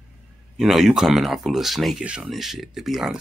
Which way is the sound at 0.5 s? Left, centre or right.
Centre.